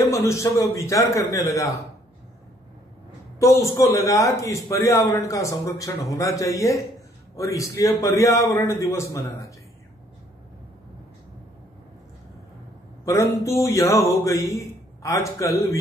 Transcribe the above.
मनुष्य विचार करने लगा तो उसको लगा कि इस पर्यावरण का संरक्षण होना चाहिए और इसलिए पर्यावरण दिवस मनाना चाहिए। परंतु यह हो गई आजकल।